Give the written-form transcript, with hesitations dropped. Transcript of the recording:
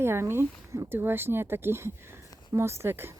Tu właśnie taki mostek.